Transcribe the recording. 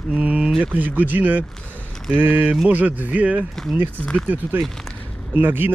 jakąś godzinę, może dwie. Nie chcę zbytnio tutaj naginać.